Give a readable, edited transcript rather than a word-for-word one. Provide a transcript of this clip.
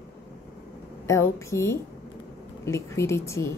LP liquidity.